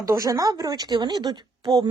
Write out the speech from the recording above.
Довжина брючки, вони йдуть по